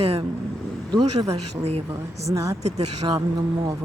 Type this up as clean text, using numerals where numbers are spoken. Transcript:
Дуже важливо знати державну мову.